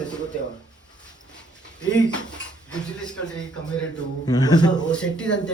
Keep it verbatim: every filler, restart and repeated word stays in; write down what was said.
ಸಿಗುತ್ತೆ ಅವಾಗ. ಏಯ್, ಗುಜ್ಜಲಿಸ್ಕೊಳ್ರಿ, ಕಮ್ಮಿ ರೇಟು, ಹೊಸ ಸೆಟ್ ಇದಂತೆ.